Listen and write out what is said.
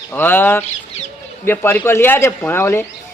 હવે બે પડીકો લઈ આવજે ભણા ઓલે.